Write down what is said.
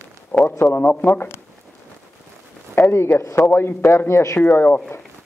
Arccal a napnak, elégett szavaim pernyi eső alatt.